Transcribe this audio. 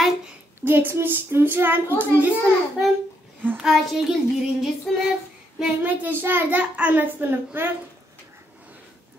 Geçmiştim. Şu an ikinci sınıfım. Ayşegül birinci sınıf. Mehmet Yaşar da ana sınıfı.